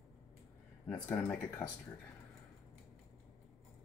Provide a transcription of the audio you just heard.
And it's going to make a custard.